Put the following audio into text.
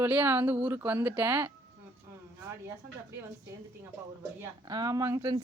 வழியாக நான் வந்து ஊருக்கு வந்துட்டேன். ஆடி அசந்து அப்படியே வந்து சேர்ந்துட்டீங்கப்பா ஒரு வழியா. ஆமாங்க ஃப்ரெண்ட்ஸ்.